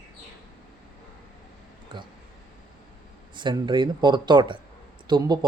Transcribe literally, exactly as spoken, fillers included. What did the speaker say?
സെൻറ്ററിൽ നിന്ന് പുറത്തോട്ട് തുമ്പ്.